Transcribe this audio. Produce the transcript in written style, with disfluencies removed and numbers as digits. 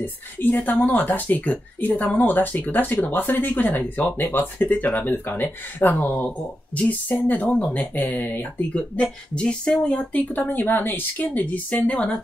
です。入れたものは出していく。入れたものを出していく。出していくの忘れていくじゃないですよ。ね、忘れてっちゃダメですからね。こう、実践でどんどんね、やっていく。で、実践をやっていくためにはね、試験で実践ではなく、